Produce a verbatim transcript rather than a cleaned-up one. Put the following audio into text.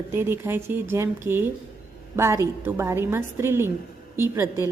પ્રત્યય દેખાય છે. જેમ કે બારી, તો બારીમાં સ્ત્રીલિંગ, ઈ પ્રત્યય.